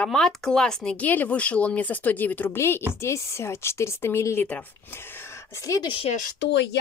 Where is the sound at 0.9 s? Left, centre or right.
Left.